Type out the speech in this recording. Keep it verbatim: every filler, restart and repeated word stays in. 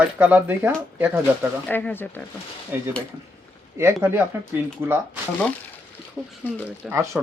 White colour দেখা এক হাজার টাকা। এক হাজার টাকা। এই যে দেখেন, এক খালি আপনার প্রিন্টগুলা হলো খুব সুন্দর এটা। আটশো।